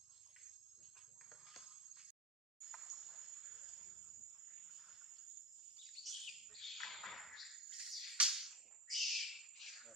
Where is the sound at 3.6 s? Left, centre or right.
Centre.